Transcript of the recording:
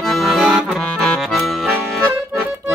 (no speech)